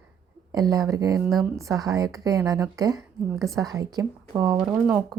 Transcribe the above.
എല്ലാവർക്കും നിന്നും സഹായമൊക്കെ നേടാനൊക്കെ നിങ്ങൾക്ക് സഹായിക്കും. അപ്പോൾ ഓവറോൾ നോക്കും.